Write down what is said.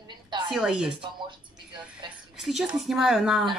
Сила есть. Если честно, снимаю на